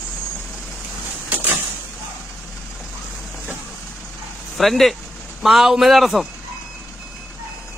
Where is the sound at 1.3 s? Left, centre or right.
Right.